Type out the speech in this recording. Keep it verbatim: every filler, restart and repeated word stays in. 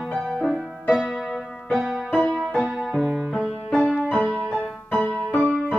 (no speech)